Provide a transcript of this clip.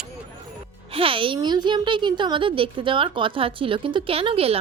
হ্যাঁ, এই মিউজিয়ামটাই কিন্তু আমাদের দেখতে যাওয়ার কথা ছিল, কিন্তু কেন গেলাম?